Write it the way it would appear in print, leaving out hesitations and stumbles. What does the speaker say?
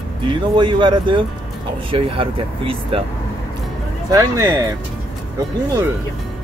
Do you know what you gotta do? I'll show you how to get free stuff. 사장님, 요 국물.